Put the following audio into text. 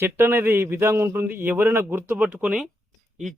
చెట్టు అనేది ఈ విధంగా ఉంటుంది. ఎవరైనా గుర్తుపట్టుకొని ఈ